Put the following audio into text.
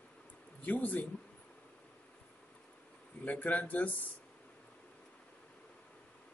Using Lagrange's